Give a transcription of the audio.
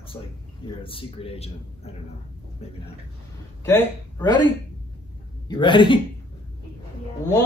It's like you're a secret agent. I don't know. Maybe not. Okay, ready? You ready? Yeah.